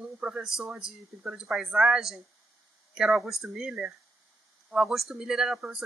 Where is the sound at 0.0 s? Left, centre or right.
Centre.